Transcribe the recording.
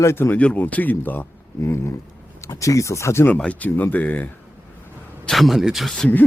하이라이트는 여러분 저기입니다. 저기서 사진을 많이 찍는데 잠만요. 저.